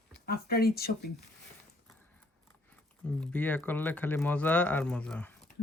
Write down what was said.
After Eid shopping. বিয়ে করলে খালি মজা আর মজা।